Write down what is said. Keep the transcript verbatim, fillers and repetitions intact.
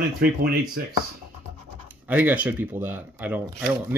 At three point eight six. I think I showed people that. I don't, I don't.